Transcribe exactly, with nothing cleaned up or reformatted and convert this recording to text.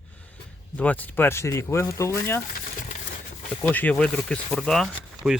двадцять перший рік виготовлення. Також є видруки з Форда. По.